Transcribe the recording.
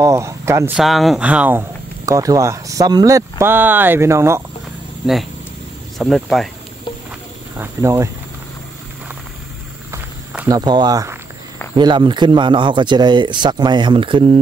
ການສ້າງຮາວກໍຖືວ່າສຳເລັດໄປພີ່ນ້ອງເນາະ ນີ້ ສຳເລັດໄປ ພີ່ນ້ອງເອີຍເນາະ ເພາະວ່າເວລາມັນຂຶ້ນມາເນາະ ເຮົາກໍຈະໄດ້ສັກໄມ້ໃຫ້ມັນຂຶ້ນ.